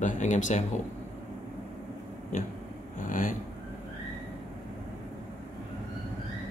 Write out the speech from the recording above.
Đây anh em xem hộ nhé. Đấy.